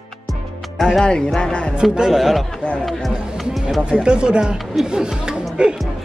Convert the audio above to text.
ได้ได้อย่างนี้ได้ได้ ฟิลเตอร์ สวยแล้วเหรอ ได้ได้ได้ไม่ต้องขยับ ฟิลเตอร์โซดา